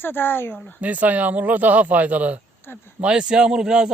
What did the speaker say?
Daha iyi olur. Nisan yağmurları daha faydalı. Tabii. Mayıs yağmuru biraz.